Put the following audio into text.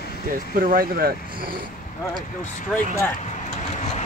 Yeah, just put it right in the back. All right, go straight back.